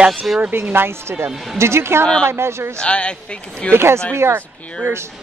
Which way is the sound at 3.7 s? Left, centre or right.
Right.